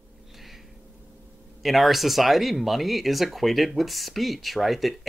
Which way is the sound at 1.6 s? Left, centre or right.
Centre.